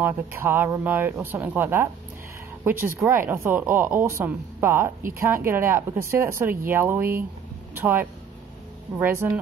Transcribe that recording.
Like a car remote or something like that, which is great. I thought, oh, awesome, but you can't get it out because see that sort of yellowy type resin